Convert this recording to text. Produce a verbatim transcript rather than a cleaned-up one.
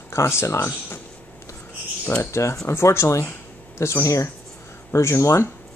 Constant on. But uh, unfortunately, this one here, version one.